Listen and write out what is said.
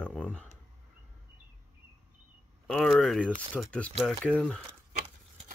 That one. Alrighty, let's tuck this back in.